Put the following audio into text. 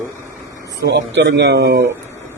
So after nga.